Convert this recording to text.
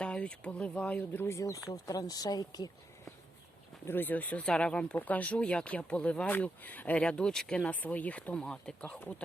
Тають, поливаю, друзі, ось в траншейки. Друзі, ось зараз вам покажу, як я поливаю рядочки на своїх томатиках.